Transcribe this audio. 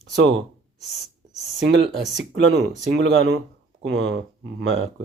so సిక్కులను సింగులుగాను,